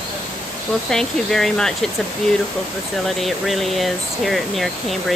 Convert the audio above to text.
Well, thank you very much. It's a beautiful facility. It really is, here near Cambridge.